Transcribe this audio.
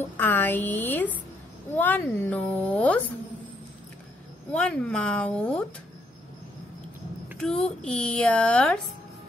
Eyes, one nose, one mouth, two ears.